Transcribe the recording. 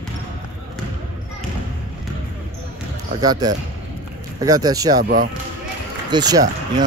I got that. I got that shot, bro. Good shot. You know.